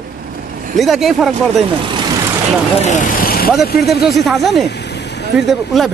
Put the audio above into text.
लिँदा केही फरक पर्दैन। ल धन्यवाद। म चाहिँ पृथ्वी जोशी थाहा छ नि, पृथ्वी उसलाई।